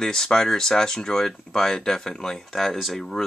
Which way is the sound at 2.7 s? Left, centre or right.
Centre.